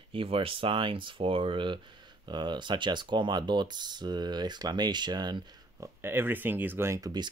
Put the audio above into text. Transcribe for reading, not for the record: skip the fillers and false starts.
Even signs for such as comma, dots, exclamation, everything is going to be